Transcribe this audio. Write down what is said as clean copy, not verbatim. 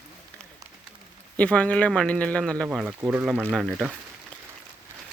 ഈ ഭാഗങ്ങളിലെ മണ്ണിനെല്ലാം നല്ല വളക്കൂറുള്ള മണ്ണാണ് കേട്ടോ.